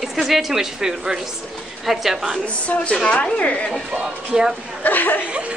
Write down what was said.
It's because we had too much food. We're just hyped up on So food. Tired. Yep.